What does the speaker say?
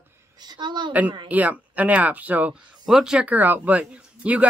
Alone time. A nap. So we'll check her out. But you guys.